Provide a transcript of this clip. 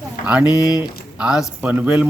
आणि आज पनवेल.